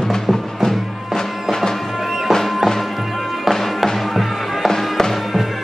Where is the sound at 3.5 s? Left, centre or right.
Centre.